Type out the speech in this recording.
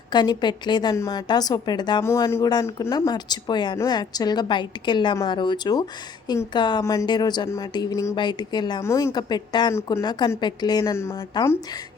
కానీ పెట్టలేదన్నమాట. సో పెడదాము అని కూడా అనుకున్నా, మర్చిపోయాను. యాక్చువల్గా బయటికి వెళ్ళాము ఆ రోజు, ఇంకా మండే రోజు అనమాట, ఈవినింగ్ బయటికి వెళ్ళాము. ఇంకా పెట్టా అనుకున్నా కానీ పెట్టలేనమాట.